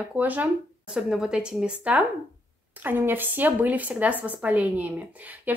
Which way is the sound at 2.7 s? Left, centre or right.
Right.